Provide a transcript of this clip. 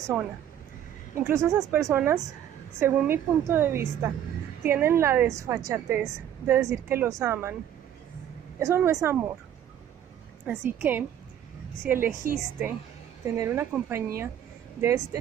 Persona. Incluso esas personas, según mi punto de vista, tienen la desfachatez de decir que los aman. Eso no es amor. Así que, si elegiste tener una compañía de este